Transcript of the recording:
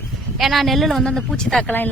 ஏன்னா நெல்லில் வந்து அந்த பூச்சி தாக்கலாம்.